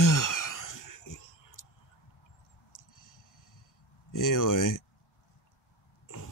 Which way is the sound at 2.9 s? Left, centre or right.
Left.